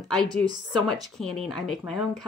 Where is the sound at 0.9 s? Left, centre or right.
Centre.